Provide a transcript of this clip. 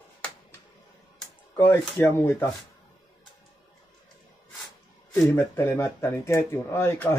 Kaikkia muita ihmettelemättä, niin ketjun aika.